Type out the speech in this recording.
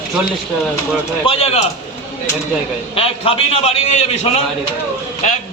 40 টাকা পরোটা। কয় জায়গা? এক জায়গায়। এক খাবি না বাড়ি নিয়ে যাবি শোনা? বাড়ি। এক।